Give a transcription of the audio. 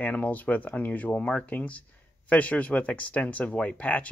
Animals with unusual markings, fishers with extensive white patches.